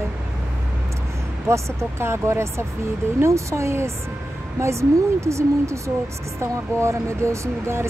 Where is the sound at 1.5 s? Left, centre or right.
Right.